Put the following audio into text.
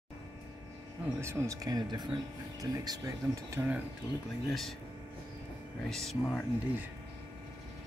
Oh, this one's kind of different. I didn't expect them to turn out to look like this. Very smart indeed.